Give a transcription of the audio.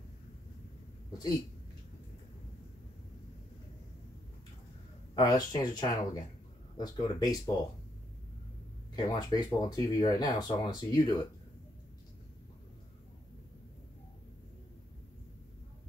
Let's eat. All right, let's change the channel again. Let's go to baseball. Can't watch baseball on TV right now, so I want to see you do it.